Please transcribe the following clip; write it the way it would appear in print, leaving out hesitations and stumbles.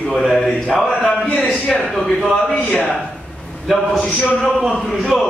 De la derecha. Ahora también es cierto que todavía la oposición no construyó.